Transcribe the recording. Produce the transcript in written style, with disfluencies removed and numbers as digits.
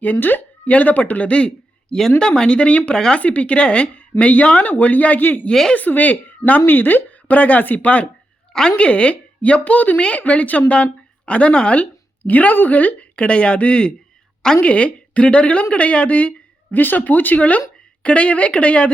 என்று எழுதப்பட்டுள்ளது. எந்த மனிதனையும் பிரகாசிப்பிக்கிற மெய்யான ஒளியாகிய இயேசுவே நம்மீது பிரகாசிப்பார். அங்கே எப்போதுமே வெளிச்சம்தான். அதனால் இரவுகள் கிடையாது. அங்கே திருடர்களும் கிடையாது, விஷப்பூச்சிகளும் கிடையவே கிடையாது.